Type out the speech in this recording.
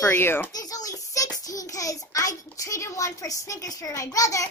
For you. There's only 16 because I traded one for Snickers for my brother.